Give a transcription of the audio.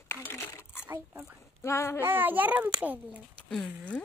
Ay, mamá. No, ya romperlo.